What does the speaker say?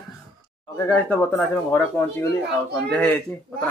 Okay guys, ତ ବର୍ତ୍ତମାନ ଆସି ମୁଁ ଘରେ ପହଞ୍ଚିଗଲି ଆଉ ସନ୍ଧ୍ୟା ହେଇଯାଇଛି ବର୍ତ୍ତମାନ।